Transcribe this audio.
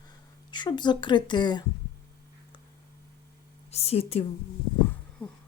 Щоб закрити всі ті.